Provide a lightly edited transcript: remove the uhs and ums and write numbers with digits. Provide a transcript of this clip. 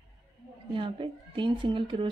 यहाँ पे 3 single crochet.